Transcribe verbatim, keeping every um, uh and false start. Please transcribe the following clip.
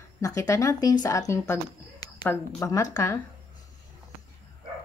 Nakita natin sa ating pag, pagmamarka.